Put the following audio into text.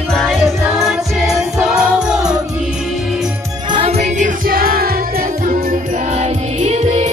Співають, наче солов'ї, а ми дівчата з України.